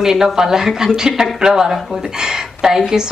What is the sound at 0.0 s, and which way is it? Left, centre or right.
Speech, centre.